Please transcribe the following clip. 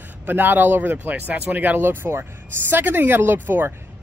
but not all over the place. That's what you got to look for. Second thing you got to look for.